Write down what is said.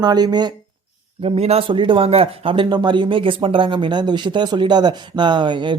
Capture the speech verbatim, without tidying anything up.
நாளையுமே இங்க மீனா சொல்லிடுவாங்க அப்படின்ற மாதிரியுமே கெஸ் பண்ணுறாங்க. மீனா, இந்த விஷயத்த சொல்லிடாத, நான்.